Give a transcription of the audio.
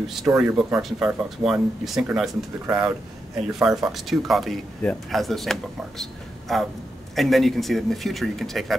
Store your bookmarks in Firefox 1, you synchronize them to the crowd, and your Firefox 2 copy has those same bookmarks. And then you can see that in the future you can take that